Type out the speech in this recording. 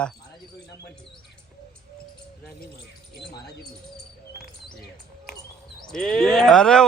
અરે.